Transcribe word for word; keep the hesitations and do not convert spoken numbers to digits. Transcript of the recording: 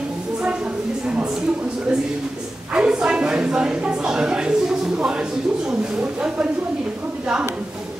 Zeit habe, wie das in Beziehung und so ist, ist alles so eingeführt, weil ich ganz klar, wenn der Typ so und so drauf ist und du so und so, läuft bei dir so erledigt, kommt wir dahin.